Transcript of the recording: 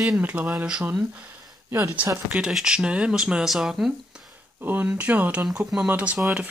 Mittlerweile schon. Ja, die Zeit vergeht echt schnell, muss man ja sagen. Und ja, dann gucken wir mal, dass wir heute